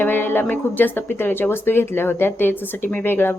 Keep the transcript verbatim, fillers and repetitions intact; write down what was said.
वेळेला मी खूप जास्त पितळेच्या वस्तू घेतल्या होत्या, त्याच्यासाठी मी वेगळा.